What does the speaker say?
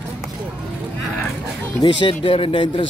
We said there in the entrance.